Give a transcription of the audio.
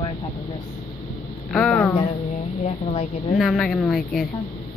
On top of this. Oh. That over here. You're not gonna like it, right? No, I'm not gonna like it. Huh.